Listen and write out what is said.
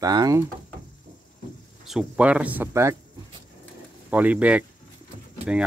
Tang super stek polybag. Tinggal.